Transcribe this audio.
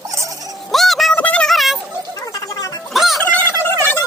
Dali, maubos na nga ng oras. Dali!